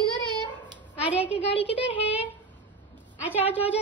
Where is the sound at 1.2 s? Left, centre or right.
Left.